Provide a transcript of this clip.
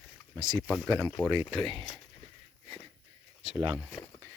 Masipag ka lang po rito eh. So lang.